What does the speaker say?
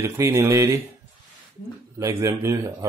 The cleaning lady, legs them.